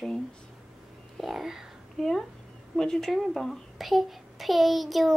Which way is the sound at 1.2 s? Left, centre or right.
Centre.